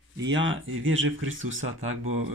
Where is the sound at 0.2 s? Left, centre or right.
Right.